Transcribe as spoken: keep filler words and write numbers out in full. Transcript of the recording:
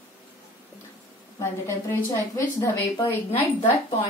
When the temperature at which the vapor ignite, that point.